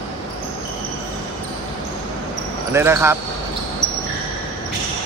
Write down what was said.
อันนี้นะครับ